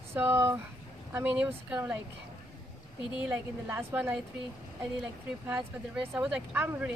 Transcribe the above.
So, I mean, it was kind of like pity, like in the last one I did like 3 putts, but the rest I was like, I'm really